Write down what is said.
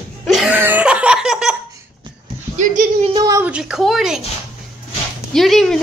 You didn't even know I was recording. You didn't even.